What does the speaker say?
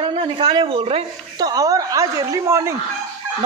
निकाले बोल रहे। तो और आज अर्ली मॉर्निंग।